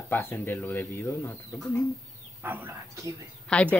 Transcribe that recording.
Pasen de lo debido, nosotros lo venimos. Vámonos aquí, ve. Ay, ve.